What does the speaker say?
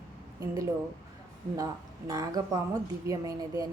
ఇందులో నాగపాము దివ్యమైనది అని.